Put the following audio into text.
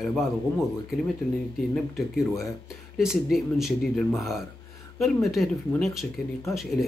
على بعض الغموض، والكلمات التي نبتكرها ليست دائما شديد المهارة. غالبا ما تهدف المناقشة كنقاش إلى.